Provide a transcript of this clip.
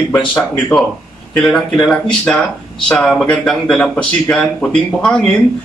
Bansa nito. Kilalang kilalang isla sa magandang dalampasigan, puting buhangin.